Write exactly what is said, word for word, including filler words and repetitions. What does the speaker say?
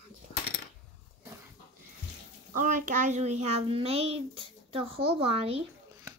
Alright guys, we have made the whole body.